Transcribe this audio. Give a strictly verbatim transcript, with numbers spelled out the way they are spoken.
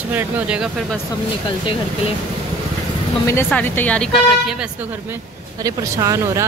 Minute में हो जाएगा, फिर बस हम निकलते घर के लिए। मम्मी ने सारी तैयारी कर रखी है वैसे तो घर में। अरे परेशान हो रहा।